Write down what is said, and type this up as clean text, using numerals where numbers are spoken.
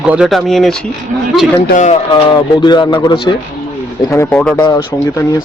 গজাটা আমি এনেছি, চিকেনটা বৌদিরা রান্না করেছে, এখানে পরোটাটা সঙ্গীতা নিয়ে।